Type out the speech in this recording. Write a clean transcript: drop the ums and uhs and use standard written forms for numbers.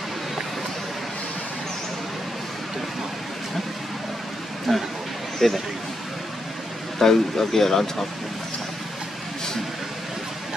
ទេទៅគេអារម្មណ៍ឆប់។